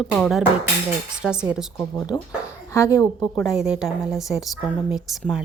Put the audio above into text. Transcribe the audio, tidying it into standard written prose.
Powder ಬೇಕಂದರೆ extra ಸೇರಿಸ್ಕೋಬೋದು. ಹಾಗೆ ಉಪ್ಪು ಕೂಡ ಇದೇ ಟೈಮಲ್ಲೇ ಸೇರಿಸ್ಕೊಂಡು ಮಿಕ್ಸ್ ಮಾಡಿ.